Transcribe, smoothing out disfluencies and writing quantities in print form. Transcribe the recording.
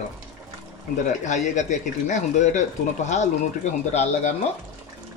හොඳට හයිය ගතියක් හිටින්නේ නැහැ. හොඳට තුන පහ ලුණු ටික හොඳට අල්ල ගන්නවා.